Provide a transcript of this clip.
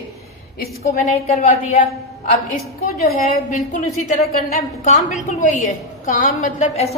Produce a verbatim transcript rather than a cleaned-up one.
इसको मैंने करवा दिया। अब इसको जो है बिल्कुल उसी तरह करना है, काम बिल्कुल वही है, काम मतलब ऐसा।